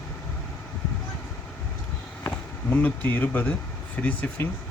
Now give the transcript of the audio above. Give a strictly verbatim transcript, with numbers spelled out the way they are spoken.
முந்நூற்றி இருபது, free shipping.